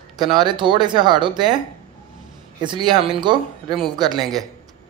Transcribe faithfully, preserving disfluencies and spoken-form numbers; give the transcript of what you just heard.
किनारे थोड़े से हार्ड होते हैं, इसलिए हम इनको रिमूव कर लेंगे।